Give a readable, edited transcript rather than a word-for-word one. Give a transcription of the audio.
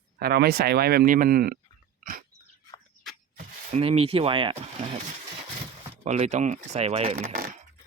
ถ้าเราไม่ใส่ไว้แบบนี้มันไม่มีที่ไว้อะนะครับ ก็เลยต้องใส่ไว้แบบนี้ครับ